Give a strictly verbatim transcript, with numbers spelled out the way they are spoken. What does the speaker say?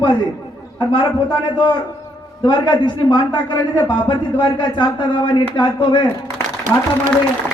છે. અને મારે પોતાને તો દ્વારકાધીશની માનતા કરેલી છે, ભાભરથી દ્વારકા ચાલતા જવાની, એટલે આજ તો હવે માથા મારે.